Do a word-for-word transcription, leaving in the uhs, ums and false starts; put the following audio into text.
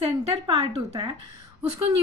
Centre part होता है उसको।